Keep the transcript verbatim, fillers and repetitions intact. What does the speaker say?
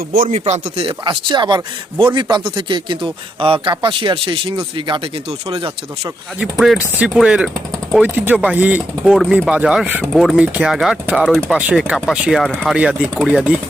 বর্মি প্রান্ত থেকে আসছে, আবার বর্মি প্রান্ত থেকে কিন্তু আহ, কাপাসিয়ার সেই সিংহশ্রী ঘাটে কিন্তু চলে যাচ্ছে। দর্শক, গাজীপুরের শ্রীপুরের ঐতিহ্যবাহী বর্মি বাজার, বর্মি খেয়াঘাট, আর ওই পাশে কাপাসিয়ার হারিয়াদি কড়িয়াদি।